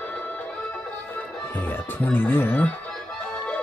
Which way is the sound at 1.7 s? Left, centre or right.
Left.